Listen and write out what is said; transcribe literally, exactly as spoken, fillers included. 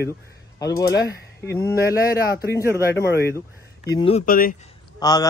അതുപോലെ ഇന്നലെ രാത്രിയും ചെറുതായിട്ട് മഴ പെയ്തു. ഇന്നും ഇപ്പൊ ദേ ആകാ.